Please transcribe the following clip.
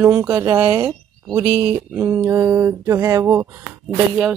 Bloom कर रहा है, पूरी जो है वो डलिया।